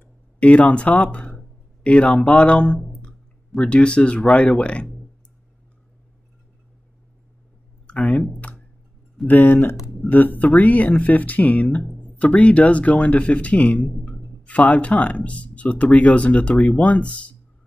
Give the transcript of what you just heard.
8 on top, 8 on bottom, reduces right away. All right. Then the 3 and 15, 3 does go into 15 5 times. So 3 goes into 3 once,